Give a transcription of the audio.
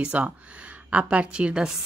Ó, a partir da